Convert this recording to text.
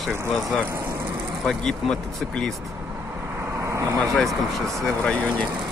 Наших глазах погиб мотоциклист на Можайском шоссе в районе